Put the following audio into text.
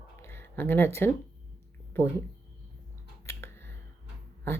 അങ്ങനെ അച്ഛൻ പോയി.